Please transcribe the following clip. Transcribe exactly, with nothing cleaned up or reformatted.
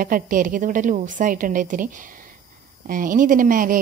കട്ടിയായിരിക്കും. ഇതിവിടെ ലൂസായിട്ടുണ്ട് ഇത്തിരി. ഇനി ഇതിന്റെ മേലെ.